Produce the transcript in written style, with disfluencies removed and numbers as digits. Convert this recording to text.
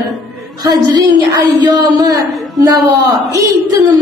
Hajring ayyomi Navoiy.